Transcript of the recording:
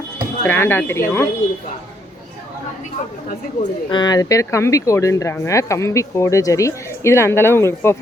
கிராண்டாக தெரியும். அது பேர் கம்பி கோடுன்றாங்க. கம்பி கோடு ஜரி. இதில் அந்தளவு உங்களுக்கு.